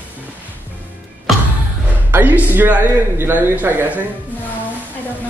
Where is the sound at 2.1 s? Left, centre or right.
Right.